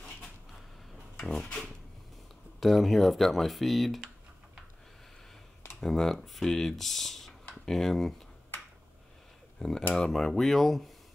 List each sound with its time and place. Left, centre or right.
1.2 s drawer open or close: centre
2.6 s speech: centre
5.8 s speech: centre
9.6 s cutlery: centre
9.9 s speech: centre